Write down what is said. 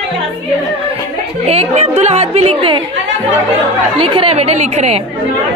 एक में अब्दुल अहद भी लिख दे। लिख रहे हैं बेटे, लिख रहे हैं।